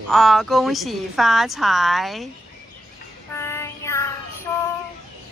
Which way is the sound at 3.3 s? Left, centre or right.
Centre.